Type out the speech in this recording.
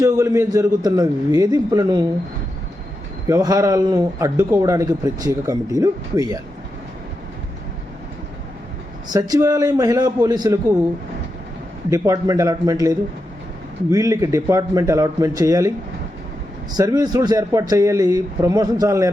ఉద్యోగుల మీద జరుగుతున్న వేధింపులను, వ్యవహారాలను అడ్డుకోవడానికి ప్రత్యేక కమిటీలు వేయాలి. సచివాలయ మహిళా పోలీసులకు డిపార్ట్మెంట్ అలాట్మెంట్ లేదు. వీళ్ళకి డిపార్ట్మెంట్ అలాట్మెంట్ చేయాలి. సర్వీస్ రూల్స్ ఏర్పాటు చేయాలి. Promotion channel.